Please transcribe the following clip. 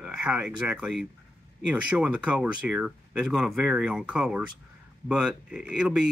how exactly, you know, showing the colors here. It's going to vary on colors, but it'll be